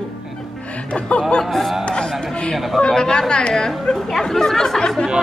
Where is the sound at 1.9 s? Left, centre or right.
Left.